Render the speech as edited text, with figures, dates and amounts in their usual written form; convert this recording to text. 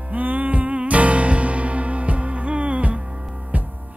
Mm-hmm.